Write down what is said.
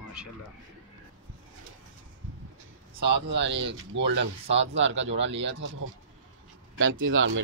माशाल्लाह। 7,000 ये गोल्डन 7,000 का जोड़ा लिया था तो 35,000 में।